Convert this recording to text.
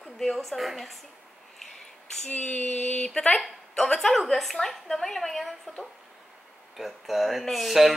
Beaucoup de déo, ça va, merci. Puis peut-être, on va-tu aller au Gosselin demain, le magasin de photos? Peut-être. Mais.